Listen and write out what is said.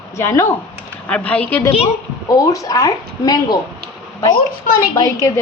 জানো? আর ভাইকে দেবো ওটস আর ম্যাঙ্গো। ওটস মানে কি? ভাইকে।